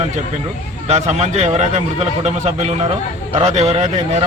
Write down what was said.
అని చెప్పిండ్రు. దానికి సంబంధించి ఎవరైతే మృతుల కుటుంబ సభ్యులు ఉన్నారో, తర్వాత ఎవరైతే నేరం